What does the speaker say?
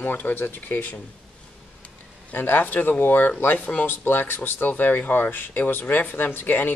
More towards education. And after the war, life for most blacks was still very harsh. It was rare for them to get any